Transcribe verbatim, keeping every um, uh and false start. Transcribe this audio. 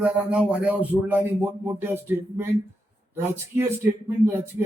वाऱ्यावर सोडला आणि मोठमोठ्या स्टेटमेंट, राजकीय स्टेटमेंट, राजकीय.